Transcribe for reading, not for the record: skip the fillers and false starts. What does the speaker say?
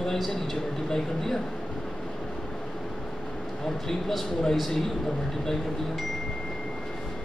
आई से नीचे मल्टीप्लाई कर दिया और 3 प्लस 4i से ही ऊपर मल्टीप्लाई कर दिया।